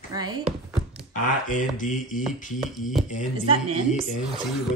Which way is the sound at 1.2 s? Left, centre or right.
Centre.